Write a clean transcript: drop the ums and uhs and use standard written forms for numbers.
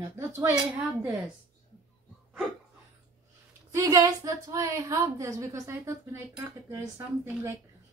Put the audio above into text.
That's why I have this. See guys, that's why I have this, because I thought when I crack it there is something like.